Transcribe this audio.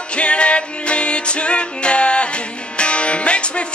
Looking at me tonight makes me.